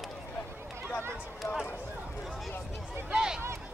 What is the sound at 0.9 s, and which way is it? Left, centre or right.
Run, left.